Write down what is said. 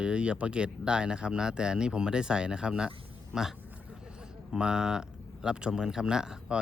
รือเหยื่อปลาเกตได้นะครับนะ แต่นี่ผมไม่ได้ใส่นะครับนะ มารับชมกันครับนะก็